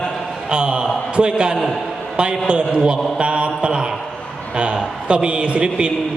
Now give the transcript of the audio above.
ช่วยกันไปเปิดหมวกตามตลาด ก็มีศิลปิน